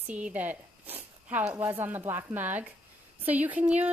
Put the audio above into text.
See that how it was on the black mug. So you can use